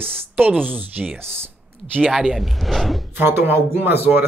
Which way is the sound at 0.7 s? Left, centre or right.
Right.